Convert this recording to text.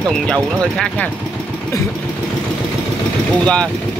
Thùng dầu nó hơi khác nha. Kuta.